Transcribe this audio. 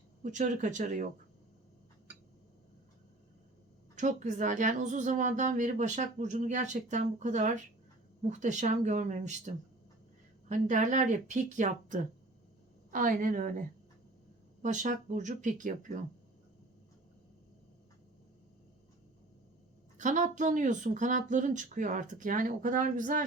Uçarı kaçarı yok. Çok güzel. Yani uzun zamandan beri Başak Burcu'nu gerçekten bu kadar muhteşem görmemiştim. Hani derler ya, pik yaptı. Aynen öyle. Başak Burcu pik yapıyor. Kanatlanıyorsun. Kanatların çıkıyor artık. Yani o kadar güzel.